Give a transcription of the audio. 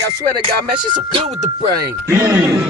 I swear to God, man, she's so good with the brain.